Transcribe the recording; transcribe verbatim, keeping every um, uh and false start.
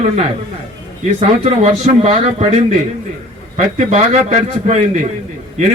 ఉన్నాయి. ఈ సంవత్సరం వర్షం బాగా పడింది, పత్తి బాగా తడిచిపోయింది.